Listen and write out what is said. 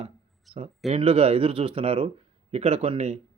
ఏండ్లుగా ఎదురు చూస్తున్నారు. ఇక్కడ కొన్ని.